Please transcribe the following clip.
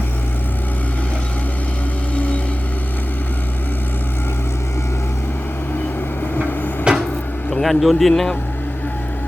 กับงานโยนดินนะครับ